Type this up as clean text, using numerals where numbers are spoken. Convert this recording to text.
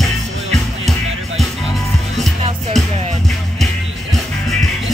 soil and plants better by using other soils. Smells so good. Thank you. Yeah.